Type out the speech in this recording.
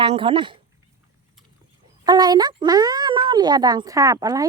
ดังเขาน่ะ อะไรนักหนาเนาะ เลียดังคาบอะไร